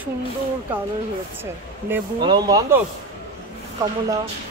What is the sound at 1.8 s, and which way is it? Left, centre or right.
Speech, centre.